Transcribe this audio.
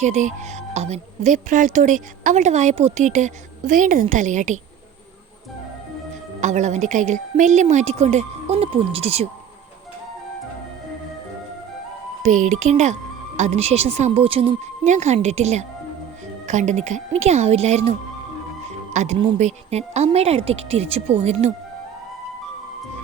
അവൻ വെപ്രാളത്തോടെ അവളുടെ വായ പൊത്തിയിട്ട് വേണ്ടതെന്ന് തലയാട്ടി. അവൾ അവന്റെ കൈകൾ മെല്ലെ മാറ്റിക്കൊണ്ട് ഒന്ന് പുഞ്ചിരിച്ചു. പേടിക്കണ്ട, അതിനുശേഷം സംഭവിച്ചൊന്നും ഞാൻ കണ്ടിട്ടില്ല. കണ്ടു നിൽക്കാൻ എനിക്കാവില്ലായിരുന്നു. അതിനു മുമ്പേ ഞാൻ അമ്മയുടെ അടുത്തേക്ക് തിരിച്ചു പോന്നിരുന്നു.